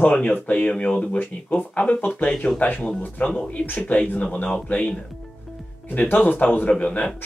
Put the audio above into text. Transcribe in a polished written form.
Wolnie odkleiłem ją od głośników, aby podkleić ją taśmą dwustronną i przykleić znowu na okleinę. Kiedy to zostało zrobione,